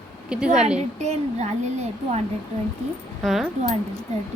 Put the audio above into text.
किती झाले? 210 झालेले, 220. हां. 230.